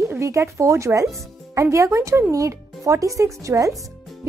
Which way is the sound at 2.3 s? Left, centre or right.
Right.